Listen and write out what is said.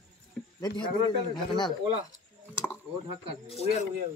दे, ढक्कन। ओला। वो ढक्कन। उधर, उधर।